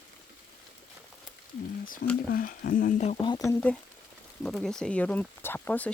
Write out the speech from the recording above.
송이가 안 난다고 하던데 모르겠어요. 여름 잡버섯.